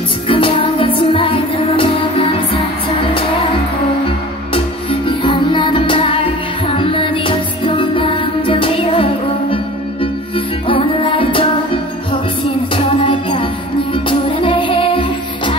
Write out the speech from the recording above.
척하면 거짓말들로 내 맘에 상처를 내고 미안하단 말 한마디 없이도 나 혼자 위로하고 오늘 하루도 혹시나 전화할까 늘 불안해해.